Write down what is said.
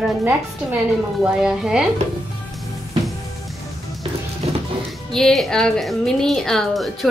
Next मैंने मंगवाया है ये मिनी।